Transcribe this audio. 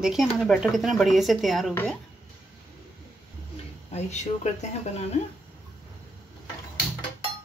देखिए हमारा बैटर कितना बढ़िया से तैयार हो गया। आइए शुरू करते हैं बनाना।